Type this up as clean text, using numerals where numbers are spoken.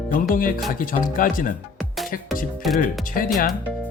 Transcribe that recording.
영동에 가기 전까지는 책 집필을 최대한